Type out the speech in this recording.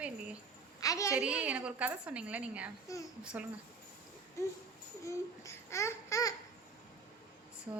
இல்லையே. சரி, எனக்கு ஒரு கதை சொன்னீங்களே நீங்கள், சொல்லுங்கள். ஸோ.